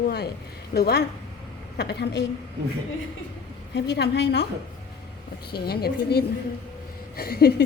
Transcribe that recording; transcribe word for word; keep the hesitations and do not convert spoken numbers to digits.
วย หรือว่ากลับไปทำเอง ให้พี่ทำให้เนาะ โอเคงั้นเดี๋ยวพี่รีบ